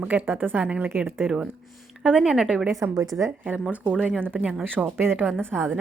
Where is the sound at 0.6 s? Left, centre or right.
Right.